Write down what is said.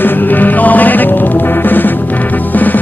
の猫。